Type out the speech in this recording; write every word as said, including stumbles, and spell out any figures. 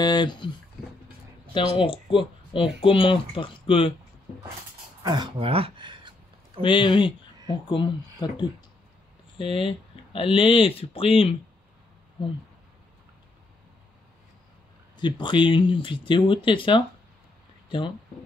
Euh, putain, on, on commence parce que... Ah, voilà. Oui, oui, on commence pas tout. Eh, allez, supprime. J'ai pris une vidéo, c'est ça? Putain.